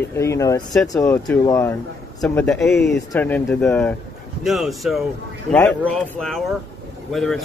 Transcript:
You know, it sits a little too long. Some of the A's turn into the... No, so when you have raw flour, whether it's